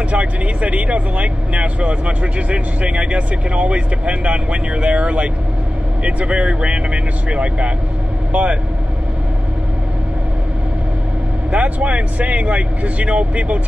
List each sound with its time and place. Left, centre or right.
0.1 s speech: right
11.5 s speech: right